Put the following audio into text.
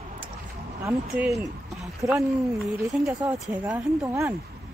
아무튼 그런 일이 생겨서 제가 한동안